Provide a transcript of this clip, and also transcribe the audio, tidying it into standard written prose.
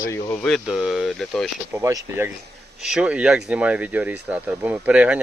Його вид для того, щоб побачити, що і як знімає відеореєстратор. Бо ми переганяємо.